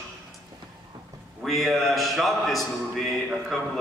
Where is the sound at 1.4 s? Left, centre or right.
Centre.